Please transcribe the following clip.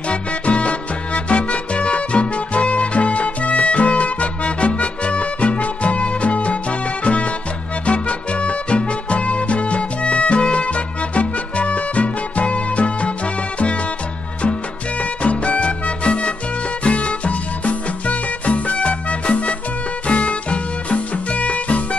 (no speech)